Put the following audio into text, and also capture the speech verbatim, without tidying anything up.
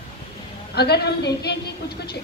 अगर हम देखें कि कुछ कुछ।